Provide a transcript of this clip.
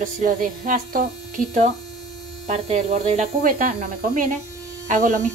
Si lo desgasto, quito parte del borde de la cubeta, no me conviene. Hago lo mismo.